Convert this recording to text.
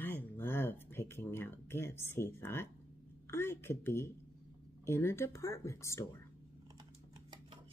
I love picking out gifts, he thought. I could be in a department store.